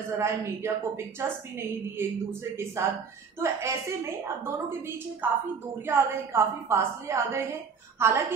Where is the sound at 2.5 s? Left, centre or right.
Right.